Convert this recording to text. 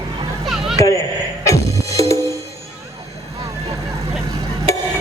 कळ्या.